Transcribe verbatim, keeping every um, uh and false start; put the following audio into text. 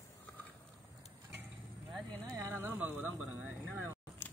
மேஜிக்னா யாராக இருந்தாலும் பார்க்க தான் போகிறாங்க. என்னடா?